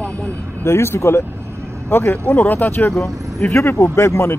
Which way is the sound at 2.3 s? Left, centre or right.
Left.